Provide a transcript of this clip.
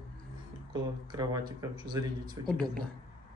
Около кровати, короче, зарядить свой Удобно. Телефон.